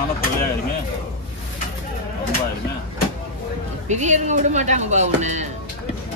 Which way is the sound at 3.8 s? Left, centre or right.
Right.